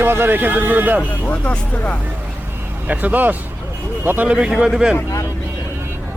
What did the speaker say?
বাজারে খেজুর গুড়ের দাম 10 টাকা। 110। কত হলে বিক্রি করে দিবেন?